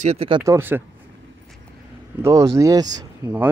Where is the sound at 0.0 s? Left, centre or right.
Right.